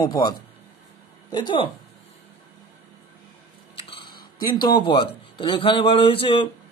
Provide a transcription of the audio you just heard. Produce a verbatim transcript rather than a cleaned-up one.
পদ, তাই তো? তিনতম পদ। তাহলে এখানে বার হয়েছে।